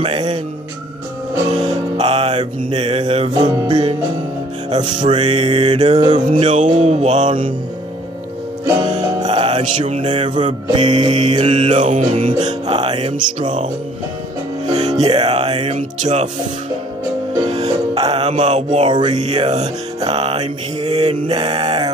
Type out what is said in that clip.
Man. I've never been afraid of no one. I shall never be alone. I am strong. Yeah, I am tough. I'm a warrior. I'm here now.